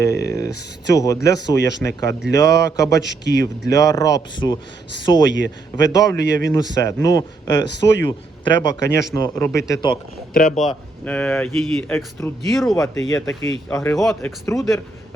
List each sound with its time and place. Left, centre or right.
0.3 s a man's voice: centre
3.0 s speech: left
3.7 s a man's voice: centre
10.3 s a man's voice: left
10.6 s speech: centre
12.7 s a man's voice: centre